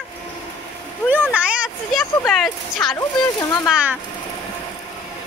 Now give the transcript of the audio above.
不用拿呀，直接后边卡住不就行了吗？